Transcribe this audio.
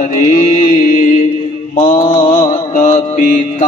રે માતા પિતા.